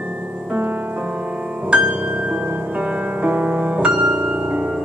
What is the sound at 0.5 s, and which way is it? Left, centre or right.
Music, right.